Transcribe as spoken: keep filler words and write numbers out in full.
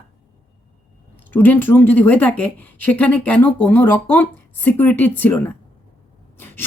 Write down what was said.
Student room যদি হয়ে থাকে, সেখানে কেন কোনো রকম সিকিউরিটি ছিল না?